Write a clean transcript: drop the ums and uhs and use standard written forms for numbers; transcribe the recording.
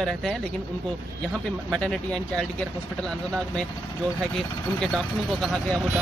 रहते हैं, लेकिन उनको यहाँ पे maternity and child care hospital Anantnag में जो है कि उनके डॉक्टरों को कहा गया, वो।